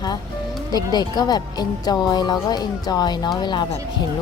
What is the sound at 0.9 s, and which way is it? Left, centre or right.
A woman's voice, centre.